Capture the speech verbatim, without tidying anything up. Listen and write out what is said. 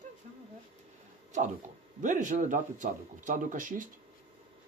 Цадоку. Вирішили дати Цадоку. В Цадока шість.